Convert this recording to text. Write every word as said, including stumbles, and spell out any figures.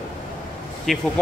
Qu'il faut.